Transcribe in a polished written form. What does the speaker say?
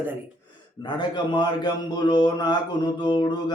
నడక మార్గంబులో నాకును తోడుగా.